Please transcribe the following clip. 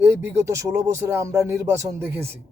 এই বিগত 16 বছরে আমরা নির্বাচন দেখেছি।